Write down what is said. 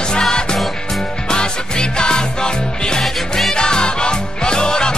Srácok, mások vitáznak, mi legyünk vidámak, valóra.